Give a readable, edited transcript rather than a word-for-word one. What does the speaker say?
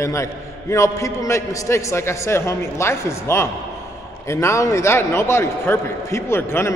And like, you know, people make mistakes. Like I said, homie, life is long. And not only that, nobody's perfect. People are gonna